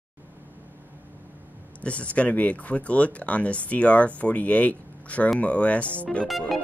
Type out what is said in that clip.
This is going to be a quick look on the CR48 Chrome OS notebook.